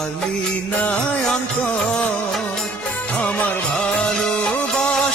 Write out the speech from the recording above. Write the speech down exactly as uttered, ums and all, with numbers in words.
পারলি না অন্তর আমার ভালোবাসা।